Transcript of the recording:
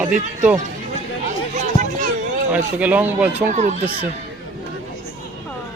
Aditya, আদিত্যকে long ball শঙ্কুর উদ্দেশ্যে।